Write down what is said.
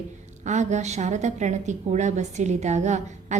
ಆಗ ಶಾರದಾ ಪ್ರಣತಿ ಕೂಡ ಬಸ್ಸಿಳಿದಾಗ.